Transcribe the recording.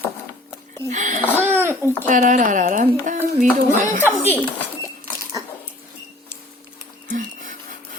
따라라라란 딴 위로. 참기.